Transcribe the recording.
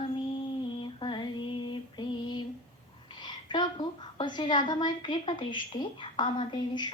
হরে প্রেম। প্রভু ও শ্রী রাধামায়ের কৃপা দৃষ্টি আমাদের।